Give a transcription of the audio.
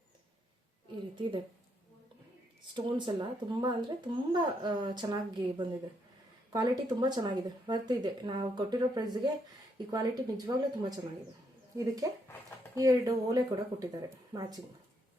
ಈ ರೀತಿ ಇದೆ. ಸ್ಟೋನ್ಸ್ ಎಲ್ಲ ತುಂಬ ಅಂದರೆ ತುಂಬ ಚೆನ್ನಾಗಿ ಬಂದಿದೆ. ಕ್ವಾಲಿಟಿ ತುಂಬ ಚೆನ್ನಾಗಿದೆ, ವರ್ತ್ ಇದೆ. ನಾವು ಕೊಟ್ಟಿರೋ ಪ್ರೈಸ್ಗೆ ಈ ಕ್ವಾಲಿಟಿ ನಿಜವಾಗ್ಲೂ ತುಂಬ ಚೆನ್ನಾಗಿದೆ. ಇದಕ್ಕೆ ಈ ಎರಡು ಓಲೆ ಕೂಡ ಕೊಟ್ಟಿದ್ದಾರೆ ಮ್ಯಾಚಿಂಗ್.